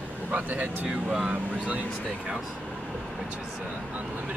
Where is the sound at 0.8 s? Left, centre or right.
Centre.